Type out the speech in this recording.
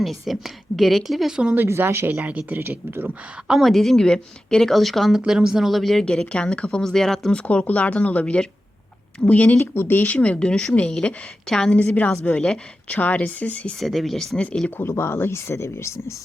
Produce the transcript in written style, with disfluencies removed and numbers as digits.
Gerekli ve sonunda güzel şeyler getirecek bir durum. Ama dediğim gibi gerek alışkanlıklarımızdan olabilir, gerek kendi kafamızda yarattığımız korkulardan olabilir. Bu yenilik, bu değişim ve dönüşümle ilgili kendinizi biraz böyle çaresiz hissedebilirsiniz. Eli kolu bağlı hissedebilirsiniz.